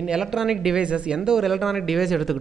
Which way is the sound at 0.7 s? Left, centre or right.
Right.